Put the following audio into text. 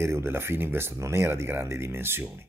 L'aereo della Fininvest non era di grandi dimensioni.